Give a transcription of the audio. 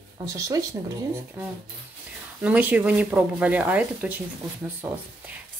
Он шашлычный, грузинский? Но мы еще его не пробовали, а этот очень вкусный соус.